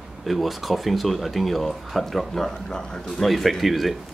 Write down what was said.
It was coughing, so I think your heart drug not effective, is it?